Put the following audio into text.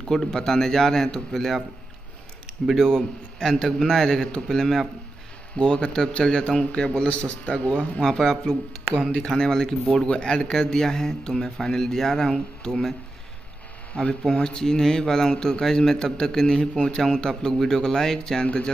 Code बताने जा रहे हैं। तो पहले आप वीडियो को एंड तक बनाए रखें। तो पहले मैं आप गोवा की तरफ चल जाता हूँ, क्या बोला सस्ता गोवा, वहाँ पर आप लोग को हम दिखाने वाले कि बोर्ड को ऐड कर दिया है। तो मैं फाइनली जा रहा हूँ, तो मैं अभी पहुँच ही नहीं वाला हूँ। तो गाइस मैं तब तक नहीं पहुँचा हूँ, तो आप लोग वीडियो को लाइक, चैनल को।